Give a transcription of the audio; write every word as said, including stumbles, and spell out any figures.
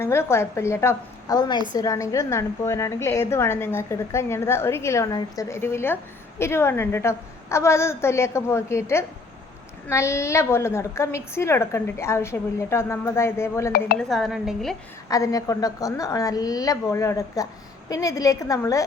കുഴപ്പമില്ല കേട്ടോ. അപ്പോൾ മൈസൂരാണെങ്കിലും തണുപ്പൂവനാണെങ്കിലും ഏത് വേണം നിങ്ങൾക്ക് എടുക്കാം. ഞാനിതാ ഒരു കിലോ ആണ് എടുത്തത്, ഒരു കിലോ ഇരുപതെണ്ണം ഉണ്ട് കേട്ടോ. അപ്പോൾ അത് തൊലിയൊക്കെ പോക്കിയിട്ട് നല്ല പോലെ ഒന്ന് എടുക്കുക. മിക്സിയിൽ എടുക്കേണ്ട ആവശ്യമില്ല കേട്ടോ. നമ്മളതാ ഇതേപോലെ എന്തെങ്കിലും സാധനം ഉണ്ടെങ്കിൽ അതിനെ കൊണ്ടൊക്കെ ഒന്ന് നല്ല പോലെ എടുക്കുക. പിന്നെ ഇതിലേക്ക് നമ്മൾ